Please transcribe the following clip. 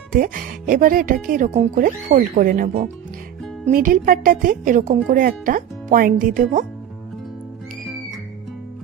এবারে এটাকে এরকম করে ফোল্ড করে নেব। মিডিল পার্টটাতে এরকম করে একটা পয়েন্ট দিয়ে দেবো।